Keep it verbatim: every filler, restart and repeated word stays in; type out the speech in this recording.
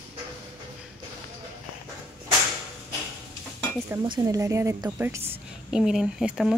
Estamos en el área de toppers y miren, estamos